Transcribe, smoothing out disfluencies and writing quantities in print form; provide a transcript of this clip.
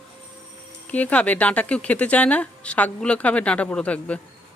কে খাবে? ডাঁটা কেউ খেতে চায় না, শাকগুলো খাবে, ডাঁটা পড়ে থাকবে।